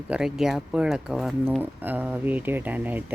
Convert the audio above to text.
കുറേ ഗ്യാപ്പുകളൊക്കെ വന്നു വീഡിയോ ഇടാനായിട്ട്.